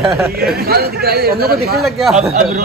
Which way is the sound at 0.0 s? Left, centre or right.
Centre.